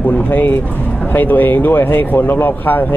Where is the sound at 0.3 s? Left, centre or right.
Left.